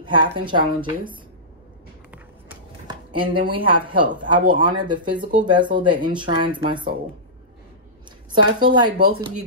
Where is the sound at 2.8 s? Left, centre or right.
Right.